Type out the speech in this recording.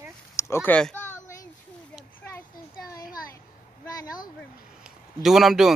Okay. Fall into the press and somebody might run over me. Do what I'm doing.